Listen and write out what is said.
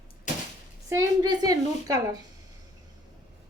Same ড্রেসের nude colour.